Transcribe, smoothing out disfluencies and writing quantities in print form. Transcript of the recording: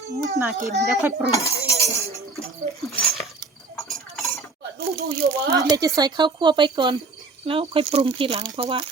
น่ากินเดี๋ยวค่อยปรุง ดูอยู่ มาเดี๋ยวจะใส่ข้าวคั่วไปก่อน แล้วค่อยปรุงทีหลังเพราะว่า